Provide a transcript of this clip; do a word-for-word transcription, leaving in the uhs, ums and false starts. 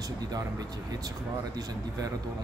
Die daar een beetje hitsig waren, die, zijn, die werden door.